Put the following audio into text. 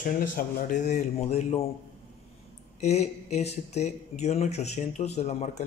Les hablaré del modelo EST-800 de la marca.